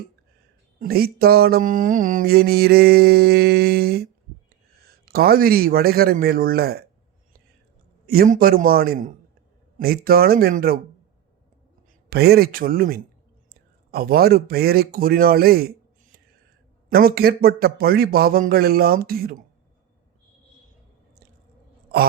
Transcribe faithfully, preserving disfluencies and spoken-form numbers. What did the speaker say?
நெய்த்தானம் எனீரே. காவிரி வடகரை மேலுள்ள எம்பெருமானின் நெய்த்தானம் என்ற பெயரைச் சொல்லுமின். அவ்வாறு பெயரை கூறினாலே நமக்கு ஏற்பட்ட பழி பாவங்கள் எல்லாம் தீரும்.